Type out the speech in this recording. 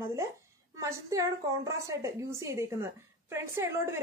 അതിൽ മജന്തയാണ് കോൺട്രാസ്റ്റ് ആയിട്ട് യൂസ് ചെയ്തേക്കുന്നത്. ഫ്രണ്ട് സൈഡിലോട്ട്.